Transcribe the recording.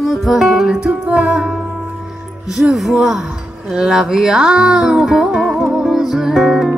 Me parle tout bas, je vois la vie en rose.